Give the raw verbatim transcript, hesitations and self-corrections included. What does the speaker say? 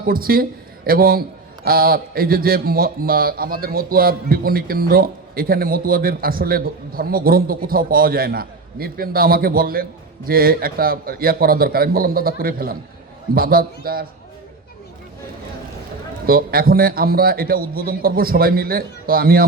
করছি এবং আহ, এই যে যে ম- মা- আমাদের মতুয়া বিপণী কেন্দ্র, এখানে মতুয়াদের আসলে ধ- ধর্মগ্রন্থ কোথাও পাওয়া যায় না। নৃপেন্দা আমাকে বললেন যে একটা ইয়া করা দরকার। আমি বললাম, দাদা, করে ফেলাম। বাদা তো এখন আমরা এটা উদ্বোধন করব সবাই মিলে। তো আমি।